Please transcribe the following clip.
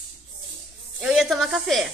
Eu ia tomar café.